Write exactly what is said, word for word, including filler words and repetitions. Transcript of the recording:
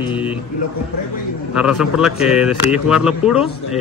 Y la razón por la que decidí jugarlo puro.